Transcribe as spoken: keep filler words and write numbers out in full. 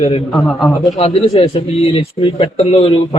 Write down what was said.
ആഹാ, ആഹാ. അപ്പം അതിനുശേഷം ഈ ലക്ഷ്മി പെട്ടെന്ന് ഒരു.